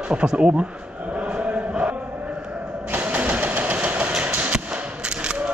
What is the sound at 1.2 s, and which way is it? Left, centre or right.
Chant, right.